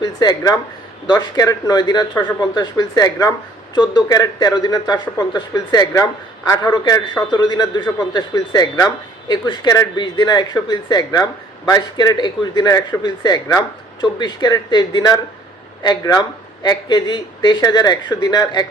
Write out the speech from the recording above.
ফিলসে 1 গ্রাম, 10 carat 9 দিনার 650 ফিলসে 1 গ্রাম, 14 carat 13 দিনার 450 ফিলসে 1 গ্রাম, 18 carat 17 দিনার 250 ফিলসে 1 গ্রাম, 21 carat 20 দিনার 100 ফিলসে 1 গ্রাম, 22 carat 21 দিনার 100 ফিলসে 1 গ্রাম, 24 carat 23 দিনার 1 গ্রাম, 1 KG 23,100 দিনার, 1।